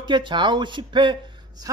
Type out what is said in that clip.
이렇게 좌우 10회.